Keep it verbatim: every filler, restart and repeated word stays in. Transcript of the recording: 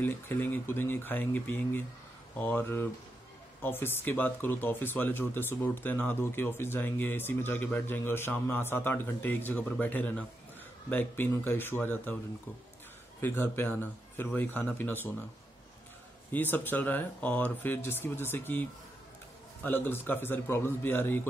खेलेंगे, कूदेंगे, खाएंगे, पिएंगे। और ऑफिस के बात करूँ तो ऑफिस वाले जो होते हैं सुबह उठते हैं, नहा धो के ऑफिस जाएंगे, एसी में जाके बैठ जाएंगे और शाम में सात आठ घंटे एक जगह पर बैठे रहना, बैक पेन उनका इशू आ जाता है उनको। फिर घर पे आना, फिर वही खाना पीना सोना, ये सब चल रहा है। और फिर जिसकी वजह से कि अलग अलग काफ़ी सारी प्रॉब्लम्स भी आ रही है।